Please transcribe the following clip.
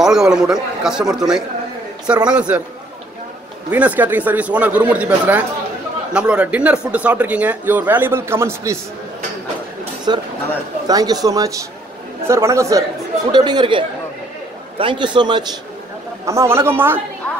வாழ்க வளமுடன், கஸ்டமர் துணை. சார் வணக்கம் sir. Venus catering service owner Gurumurthy பேசுகிறேன். நம்மளோட dinner food சாப்பிட்ருக்கீங்க. Your valuable comments please sir. Thank you so much sir. வணக்கம் சார், ஃபுட் எப்படிங்க இருக்கு? Thank you so much. அம்மா வணக்கம்மா.